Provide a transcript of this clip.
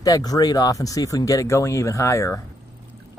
That grate off and see if we can get it going even higher.